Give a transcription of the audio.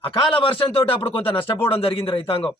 అకాల వర్షంతో అప్పుడు కొంత నష్టపోవడం జరిగింది రైతాంగం.